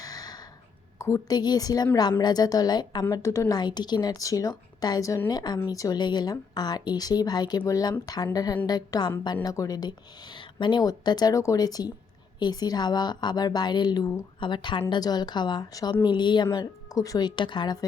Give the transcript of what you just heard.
ঘুরতে গিয়েছিলাম রামরাজাতলায়, আমার দুটো নাইটি কেনার ছিল, তাই জন্যে আমি চলে গেলাম। আর এসেই ভাইকে বললাম ঠান্ডা ঠান্ডা একটু আম পান্না করে দে। মানে অত্যাচারও করেছি, এসির হাওয়া, আবার বাইরের লু, আবার ঠান্ডা জল খাওয়া, সব মিলিয়েই আমার খুব শরীরটা খারাপ হয়ে।